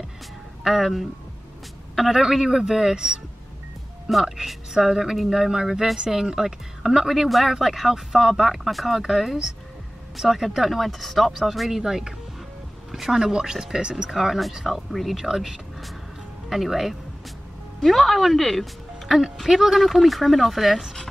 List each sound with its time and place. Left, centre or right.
0.7 s speech: centre
4.2 s speech: centre
7.2 s speech: centre
11.7 s speech: centre
14.1 s speech: centre
17.7 s speech: centre
19.0 s speech: centre
19.8 s speech: centre